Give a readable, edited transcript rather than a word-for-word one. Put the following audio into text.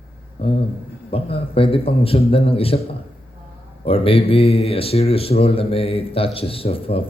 Baka pwede pang sundan ng isa pa. Or maybe a serious role na may touches of